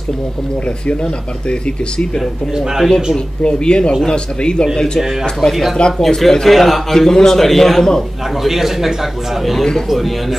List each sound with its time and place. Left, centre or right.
3.4 s speech: left
5.5 s a man's voice: centre
8.5 s a man's voice: centre